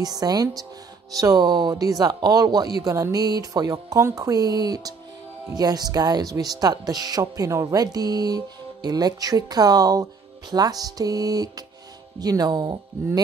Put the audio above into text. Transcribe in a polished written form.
Cent. So these are all what you're gonna need for your concrete. Yes, guys, we start the shopping already. Electrical, plastic, you know,